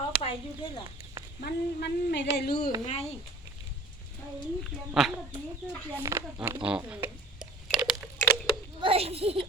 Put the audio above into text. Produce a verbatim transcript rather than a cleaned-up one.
เอาไปอยู่ด้วยเหรอมันมันไม่ได้ลื้อไง ไปนี่เปลี่ยนสังกะสีคือเปลี่ยนสังกะสี อ๋อ เฉย